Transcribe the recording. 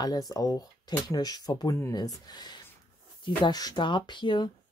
Alles auch technisch verbunden ist. Dieser Stab hier.